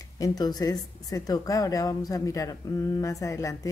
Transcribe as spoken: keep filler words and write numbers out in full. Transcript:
Entonces se toca, ahora vamos a mirar más adelante.